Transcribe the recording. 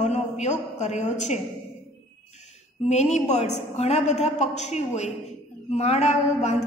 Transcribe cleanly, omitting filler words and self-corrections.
નો ઉપયોગ કર્યો છે. મેની બર્ડ્સ, ઘણા બધા પક્ષીઓએ માળાઓ બાંધ.